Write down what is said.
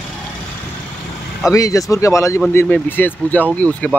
अभी जशपुर के बालाजी मंदिर में विशेष पूजा होगी, उसके बाद।